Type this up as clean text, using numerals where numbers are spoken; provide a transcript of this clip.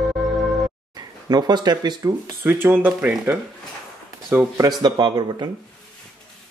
Now first step is to switch on the printer. So press the power button.